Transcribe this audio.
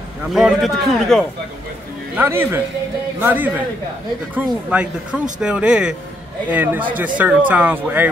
Hard to get the crew to go. Not even. Not even. The crew still there, and it's just certain times where